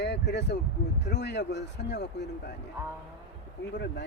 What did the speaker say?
그래서 뭐 들어오려고 선녀가 보이는 거 아니야. 아. 공부를 많이.